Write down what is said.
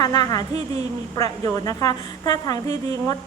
านอาหารที่ดีมีประโยชน์นะคะ ถ้าทางที่ดีงด